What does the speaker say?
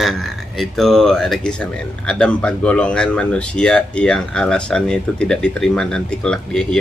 Nah, itu ada kisah men. Ada 4 golongan manusia yang alasannya itu tidak diterima nanti kelak di